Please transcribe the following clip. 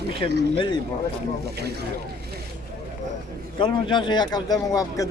Mi się myli, bo tam nie zapamiętuję. W każdym razie ja każdemu łapkę.